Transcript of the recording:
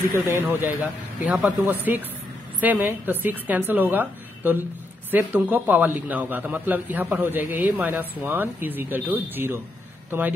Equal to n हो जाएगा। तो यहाँ पर तुमको 6 सेम है तो 6 कैंसिल होगा, तो सिर्फ तुमको पावर लिखना होगा। तो मतलब यहाँ पर हो जाएगा a minus 1 is equal to 0। तो माय।